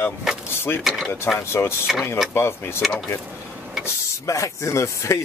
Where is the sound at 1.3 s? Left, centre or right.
Left.